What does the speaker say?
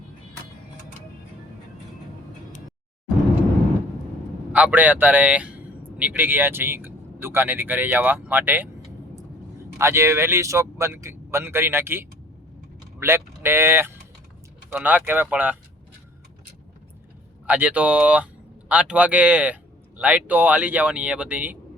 આપણે અત્યારે નીકળી ગયા છીએ દુકાનેથી ઘરે જવા માટે. આજે વહેલી શોપ બંધ કરી નાખી. બ્લેક ડે તો ના કહેવાય, પણ આજે તો 8 વાગે લાઇટ તો હાલી જવાની છે બધીની.